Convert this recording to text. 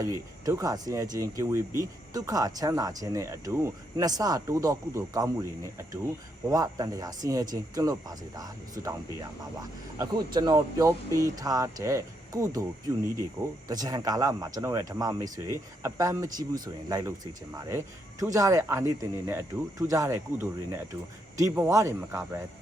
၍ဒုက္ခဆင်းရဲခြင်းကင်းဝေးပြီးဒုက္ခချမ်းသာခြင်းနဲ့အတူနှစ်ဆတိုးသောကုသိုလ်ကောင်းမှုတွေနဲ့အတူဘဝသံသရာဆင်းရဲခြင်းကင်းလွတ်ပါစေသာလို့ဆုတောင်းပေးရမှာပါ။အခုကျွန်တော်ပြောပေးထားတဲ့ကုသိုလ်ပြုနည်းတွေကိုသင်္ကြန်ကာလမှာကျွန်တော်ရဲ့ဓမ္မမိတ်ဆွေတွေအပန်းမကြီးဘူးဆိုရင်လိုက်လို့စေချင်ပါတယ်ထူးခြားတဲ့အာနိသင်တွေနဲ့အတူထူးခြားတဲ့ကုသိုလ်တွေနဲ့အတူဒီဘဝတွေမကပဲ။